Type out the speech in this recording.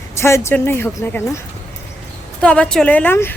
ছয়ের জন্যই হোক না কেন। তো আবার চলে এলাম।